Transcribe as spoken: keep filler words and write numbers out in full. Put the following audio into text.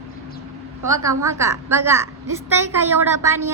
हो का हो का बघा, दिसतंय का एवढं पाणी?